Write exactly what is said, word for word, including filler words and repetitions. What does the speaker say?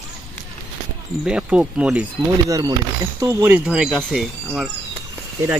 ব্যাপক মরিচ, মরিচ আর মরিচ, এত মরিচ ধরে গাছে। আমার এর।